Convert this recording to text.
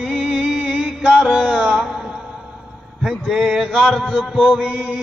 کر، جے غرض پووی۔